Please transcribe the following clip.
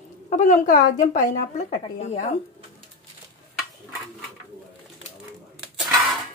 അപ്പോൾ നമുക്ക് ആദ്യം പൈനാപ്പിൾ കട്ട് ചെയ്യാം.